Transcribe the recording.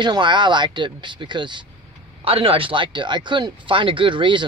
The reason why I liked it is because, I don't know, I just liked it. I couldn't find a good reason.